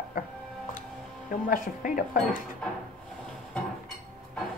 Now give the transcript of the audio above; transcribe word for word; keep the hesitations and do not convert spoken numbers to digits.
You mess with me the paste.